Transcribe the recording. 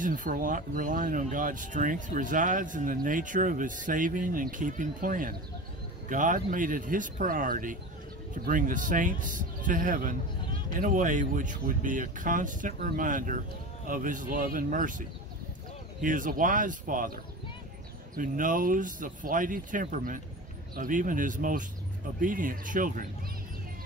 Reason for relying on God's strength resides in the nature of His saving and keeping plan. God made it His priority to bring the saints to heaven in a way which would be a constant reminder of His love and mercy. He is a wise Father who knows the flighty temperament of even His most obedient children.